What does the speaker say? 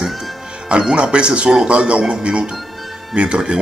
Algunas veces solo tarda unos minutos, mientras que en